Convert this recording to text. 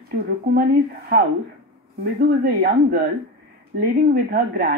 To Rukumani's house. Midu is a young girl living with her